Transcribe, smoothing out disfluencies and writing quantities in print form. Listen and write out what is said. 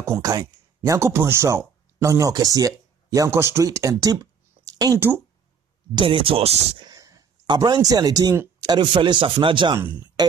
Konkan. Nyankopɔn nhyira wo na ɔnyɛ ɔkɛseɛ. Yɛnkɔ straight and deep into the details. Aberanteɛ a ne din ɛde Felix Afena-Gyan.